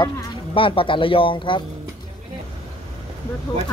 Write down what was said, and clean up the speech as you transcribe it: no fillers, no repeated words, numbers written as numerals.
บ้านประกาศระยองครับ เบอร์โทร